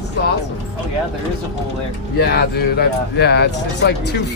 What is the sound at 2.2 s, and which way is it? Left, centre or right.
Speech, left.